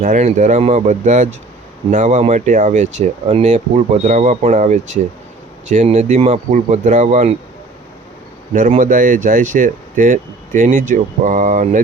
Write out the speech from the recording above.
નારાયણધરામાં બધા જ નાહવા માટે આવે છે અને ફૂલ પધરાવવા પણ આવે છે. જે નદીમાં ફૂલ પધરાવવા નર્મદાએ જાય છે તેની જ.